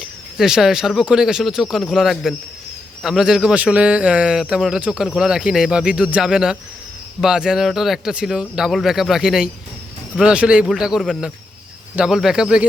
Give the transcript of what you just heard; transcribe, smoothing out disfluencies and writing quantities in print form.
যে সার্বক্ষণিক আসলে চোখ কান খোলা রাখবেন। আমরা যেরকম আসলে তেমন একটা চোখ কান খোলা রাখি নাই, বা বিদ্যুৎ যাবে না, বা জেনারেটর একটা ছিল ডাবল ব্যাকআপ রাখি নাই। আপনারা আসলে এই ভুলটা করবেন না, ডাবল ব্যাকআপ রেখে।